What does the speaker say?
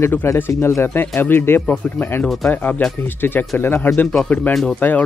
To Friday signal रहते हैं, every day profit में एंड होता है। आप जाके हिस्ट्री चेक कर लेना, हर दिन प्रॉफिट में एंड होता है। और